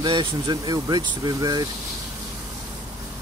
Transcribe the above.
Foundations and new bridge to be made.